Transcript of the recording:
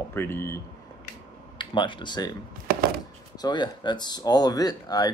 Pretty much the same. So yeah, that's all of it. I